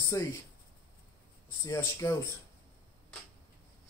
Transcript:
See. Let's see how she goes.